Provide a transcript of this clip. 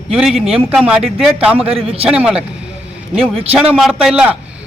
ಇವರಿಗೆ ನೇಮಕ ಮಾಡಿದ್ದೇ ಕಾಮಗಾರಿ ವೀಕ್ಷಣೆ ಮಾಡಕ್ಕೆ. ನೀವು ವೀಕ್ಷಣೆ ಮಾಡ್ತಾ ಇಲ್ಲ.